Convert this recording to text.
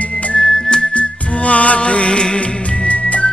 वादे।